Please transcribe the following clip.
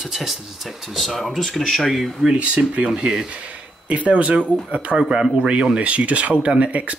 To test the detectors, so I'm just going to show you really simply on here. If there was a program already on this, you just hold down the X